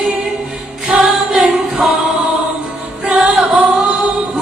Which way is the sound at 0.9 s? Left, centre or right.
Right.